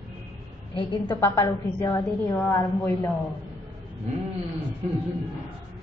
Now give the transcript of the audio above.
এই কিন্তু পাপার অফিস যাওয়া দেরি হওয়া আরম্ভ হইল।